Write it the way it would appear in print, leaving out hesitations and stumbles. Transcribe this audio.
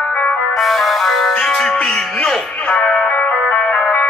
D2B, you know.